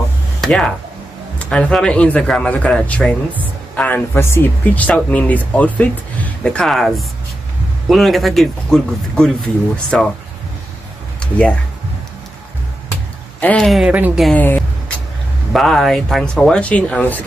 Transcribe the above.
Yeah. And follow my Instagram as Ricarda Trends and fi see picture with me in this outfit, because unu nuh get a good, good, good view. So yeah. Hey, renegade. Bye. Thanks for watching, and we'll see you.